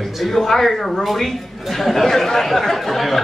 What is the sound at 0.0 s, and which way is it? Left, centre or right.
A man's voice, centre.